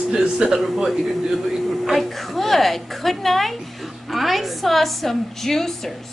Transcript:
Business out of what you're doing. I could, couldn't I? I saw some juicers.